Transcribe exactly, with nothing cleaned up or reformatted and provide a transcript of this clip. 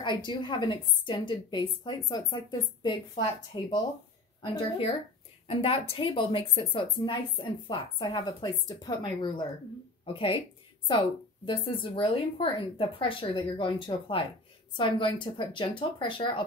I do have an extended base plate, so it's like this big flat table under uh-huh. here. And that table makes it so it's nice and flat. So I have a place to put my ruler, mm-hmm. Okay? So this is really important, the pressure that you're going to apply. So I'm going to put gentle pressure. I'll